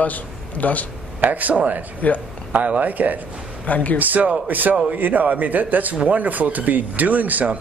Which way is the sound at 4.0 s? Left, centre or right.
Right.